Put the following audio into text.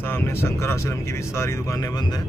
सामने शंकर आश्रम की भी सारी दुकानें बंद है।